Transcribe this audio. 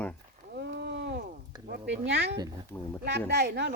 โอ้บ่เป็นหยัง เห็นครับ มือมัน รับได้เนาะ